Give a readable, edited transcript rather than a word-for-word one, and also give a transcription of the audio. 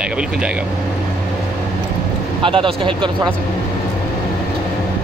जाएगा, बिल्कुल जाएगा। हाँ दादा, उसका हेल्प करो थोड़ा सा।